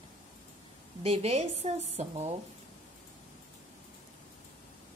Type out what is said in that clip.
Divisors of